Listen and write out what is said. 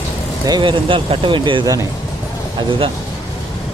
தேவை இருந்தால் கட்ட வேண்டியது தானே. அதுதான்.